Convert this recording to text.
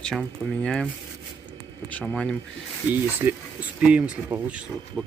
Чем поменяем, подшаманим. И если успеем, если получится, вот.